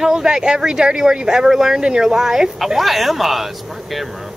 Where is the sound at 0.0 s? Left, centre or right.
Centre.